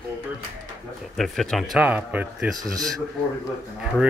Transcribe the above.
that fits on top, but this is pretty.